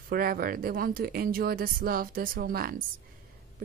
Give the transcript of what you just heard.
Forever. They want to enjoy this love, this romance.